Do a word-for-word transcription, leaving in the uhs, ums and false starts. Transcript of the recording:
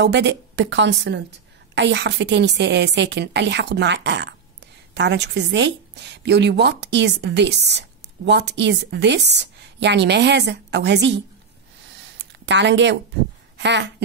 لو بادئ ب consonant، اي حرف تاني ساكن، قال لي هاخد معاه a. تعال نشوف إزاي. بيقول لي what is this؟ What is this؟ يعني ما هذا أو هذه. تعال نجاوب. ها.